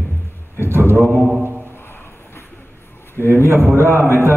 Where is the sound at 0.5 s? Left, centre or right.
Right.